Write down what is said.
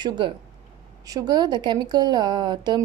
Sugar. Sugar, the chemical term.